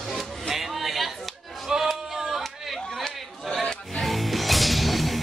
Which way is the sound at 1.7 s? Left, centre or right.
Centre.